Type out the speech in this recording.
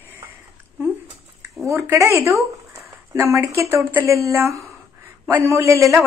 ಊರ ಕಡೆ ಇದು ನಮ್ಮ ಅಡಿಕೆ ತೋಟದಲ್ಲೆಲ್ಲ ಒಂದು ಮೂಲೆಯಲ್ಲೆಲ್ಲ.